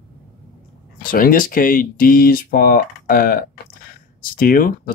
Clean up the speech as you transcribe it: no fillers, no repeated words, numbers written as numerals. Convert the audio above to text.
So in this case, D is for steel, the